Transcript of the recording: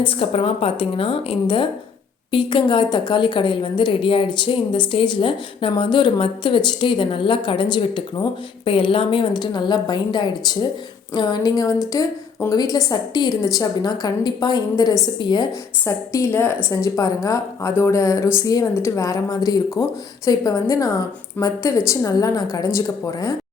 மினிட்ஸ்க்கு அப்புறமா பார்த்தீங்கன்னா இந்த பீக்கங்காய் தக்காளி கடையில் வந்து ரெடி ஆகிடுச்சு. இந்த ஸ்டேஜில் நம்ம வந்து ஒரு மத்து வச்சுட்டு இதை நல்லா கடைஞ்சி விட்டுக்கணும். இப்போ எல்லாமே வந்துட்டு நல்லா பைண்ட் ஆகிடுச்சு. நீங்கள் வந்துட்டு உங்கள் வீட்டில் சட்டி இருந்துச்சு அப்படின்னா கண்டிப்பாக இந்த ரெசிப்பியை சட்டியில் செஞ்சு பாருங்கள். அதோட ருசியே வந்துட்டு வேறு மாதிரி இருக்கும். ஸோ இப்போ வந்து நான் மத்து வச்சு நல்லா நான் கடைஞ்சிக்க போகிறேன்.